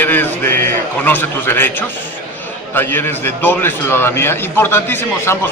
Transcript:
Talleres de Conoce tus Derechos, talleres de doble ciudadanía, importantísimos ambos.